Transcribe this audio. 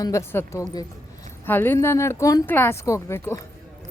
ಒಂದು ಬಸ್ ಹತ್ತು ಹೋಗ್ಬೇಕು. ಅಲ್ಲಿಂದ ನಡ್ಕೊಂಡು ಕ್ಲಾಸ್ಗೆ ಹೋಗಬೇಕು.